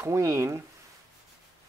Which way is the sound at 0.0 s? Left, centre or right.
Right.